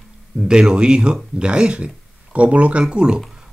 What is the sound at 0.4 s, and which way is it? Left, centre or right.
Speech, centre.